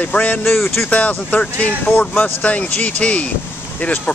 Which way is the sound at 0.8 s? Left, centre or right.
Left.